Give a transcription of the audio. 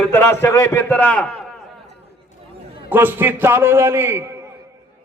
फिरतरा सगळे फिरतरा. कुस्ती चालू झाली.